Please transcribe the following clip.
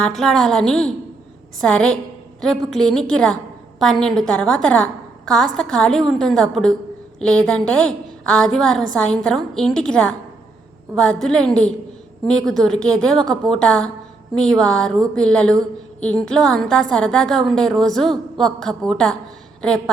మాట్లాడాలని. సరే, రేపు క్లినిక్కి రా, 12 తర్వాత రా, కాస్త ఖాళీ ఉంటుంది అప్పుడు. లేదంటే ఆదివారం సాయంత్రం ఇంటికి రా. వద్దులేండి, మీకు దొరికేదే ఒక పూట. మీ వారు పిల్లలు ఇంట్లో అంతా సరదాగా ఉండే రోజు ఒక్క పూట. రేపు.